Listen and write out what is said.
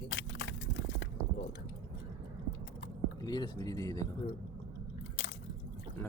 Clear আছে, দিয়ে দেখো।